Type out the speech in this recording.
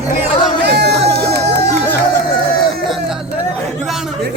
ഇതാണ്.